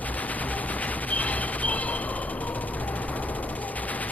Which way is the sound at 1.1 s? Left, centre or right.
Left.